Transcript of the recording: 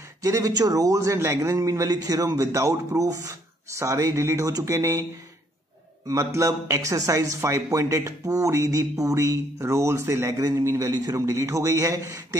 جیہدے وچوں Rolle's and Lagrange mean value theorem without proof سارے ڈیلیٹ ہو چکے نیں۔ مطلب ایکسرسائز 5.8 پوری دی پوری رولز تے Lagrange mean value theorem delete ہو گئی ہے۔ تے۔